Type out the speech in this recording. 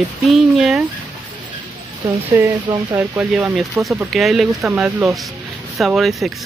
Piña. Entonces vamos a ver cuál lleva mi esposo, porque a él le gustan más los sabores.